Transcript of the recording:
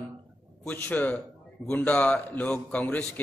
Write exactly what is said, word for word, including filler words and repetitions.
कुछ गुंडा लोग कांग्रेस के।